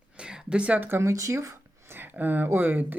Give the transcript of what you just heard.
Десятка мечів, ой,